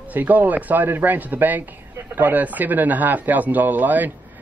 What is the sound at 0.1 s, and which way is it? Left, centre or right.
Speech, right.